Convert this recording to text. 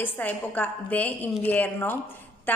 Esta época de invierno.